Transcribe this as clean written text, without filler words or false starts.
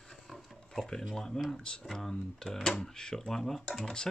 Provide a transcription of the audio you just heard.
Pop it in like that and shut like that, and that's it.